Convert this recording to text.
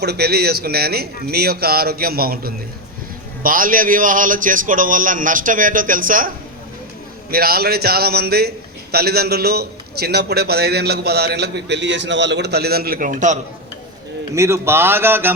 అప్పుడు పెళ్లి చేసుకునే అని మీ యొక్క ఆరోగ్యం బాగుంటుంది. బాల్య వివాహాలు చేసుకోవడం వల్ల నష్టం ఏంటో తెలుసా? మీరు ఆల్రెడీ చాలామంది తల్లిదండ్రులు చిన్నప్పుడే 15 ఏళ్ళకు 16 ఏళ్ళకు మీకు పెళ్లి చేసిన వాళ్ళు కూడా తల్లిదండ్రులు ఇక్కడ ఉంటారు. మీరు బాగా.